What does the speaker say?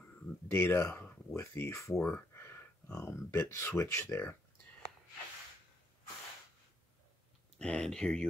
data with the 4-bit switch there. And here you